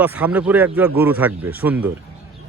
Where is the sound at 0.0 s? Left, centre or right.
Centre.